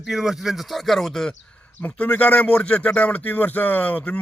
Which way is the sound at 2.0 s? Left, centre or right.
Left.